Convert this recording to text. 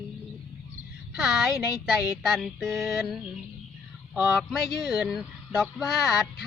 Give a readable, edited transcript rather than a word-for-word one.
ภายในใจตันตื่น ออกมายืนดอกวาด